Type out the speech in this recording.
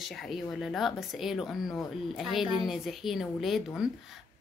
الشيء حقيقي ولا لا، بس قالوا انه الأهالي النازحين أولادهم.